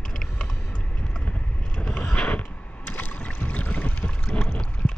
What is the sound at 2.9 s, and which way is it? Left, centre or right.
Boat, left.